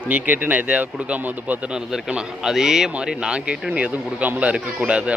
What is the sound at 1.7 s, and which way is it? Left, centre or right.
A man's voice, centre.